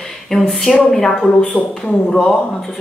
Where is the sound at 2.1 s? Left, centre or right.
Left.